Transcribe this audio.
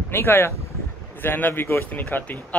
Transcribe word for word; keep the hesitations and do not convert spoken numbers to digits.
नहीं खाया? जैनब भी गोश्त नहीं खाती।